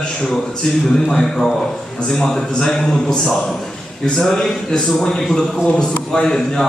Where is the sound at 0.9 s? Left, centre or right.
Centre.